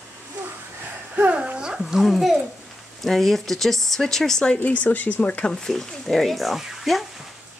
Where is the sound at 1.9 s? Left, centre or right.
Centre.